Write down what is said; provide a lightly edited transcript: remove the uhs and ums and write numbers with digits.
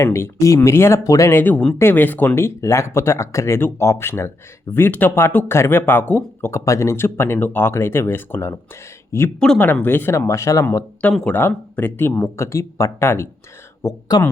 అండి. ఈ మిరియాల పొడి అనేది ఉంటే వేసుకోండి, లేకపోతే అక్కర్లేదు, ఆప్షనల్. వీటితో పాటు కరివేపాకు ఒక 10 నుంచి 12 ఆకులు అయితే వేసుకున్నాను. ఇప్పుడు మనం వేసిన మసాలా మొత్తం కూడా ప్రతి ముక్కకి పట్టాలి. ఒక్క